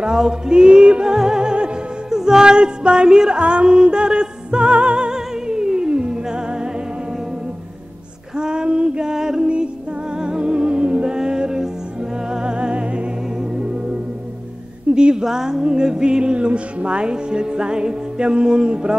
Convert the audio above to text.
Braucht Liebe, soll's bei mir anderes sein? Nein, es kann gar nicht anders sein. Die Wange will umschmeichelt sein, der Mund braucht.